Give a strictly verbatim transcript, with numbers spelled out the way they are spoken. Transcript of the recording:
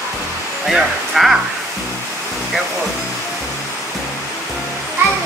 Ayo, ah. Careful.